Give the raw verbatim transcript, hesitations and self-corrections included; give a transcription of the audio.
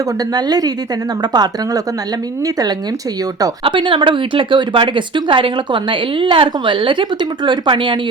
കൊണ്ട് നല്ല രീതിയിൽ തന്നെ നമ്മുടെ പാത്രങ്ങളൊക്കെ നല്ല മിന്നി തിളങ്ങുകയും ചെയ്യും കേട്ടോ. അപ്പൊ ഇനി നമ്മുടെ വീട്ടിലൊക്കെ ഒരുപാട് ഗസ്റ്റും കാര്യങ്ങളൊക്കെ വന്നാൽ എല്ലാവർക്കും വളരെ ബുദ്ധിമുട്ടുള്ള ഒരു പണിയാണ്. ഈ.